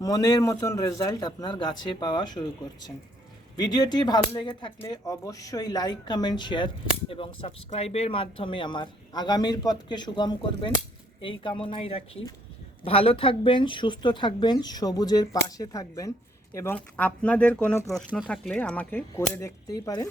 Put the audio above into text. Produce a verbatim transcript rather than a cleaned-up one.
মনের মতন রেজাল্ট আপনার গাছে পাওয়া শুরু করছেন। ভিডিওটি ভালো লেগে থাকলে অবশ্যই like, comment, share এবং সাবস্ক্রাইবের মাধ্যমে আমার আগামীর পথকে সুগম করবেন, এই কামনাই রাখি। ভালো থাকবেন, সুস্থ থাকবেন, সবুজের পাশে থাকবেন এবং আপনাদের কোনো প্রশ্ন থাকলে আমাকে করে দেখতেই পারেন।